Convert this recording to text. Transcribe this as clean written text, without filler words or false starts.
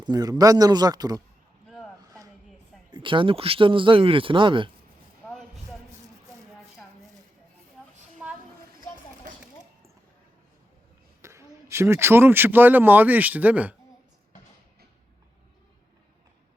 Yapmıyorum. Benden uzak durun. Kendi kuşlarınızdan üretin abi. Vallahi kuşlarımız yumurtlamıyor ya Şamil'e bekliyor. Yok, şimdi mavi yumurtlayacak zaten şimdi. Şimdi Çorum çıplayla mavi eşti değil mi? Evet.